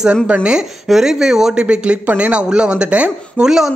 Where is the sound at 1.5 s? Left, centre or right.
Right.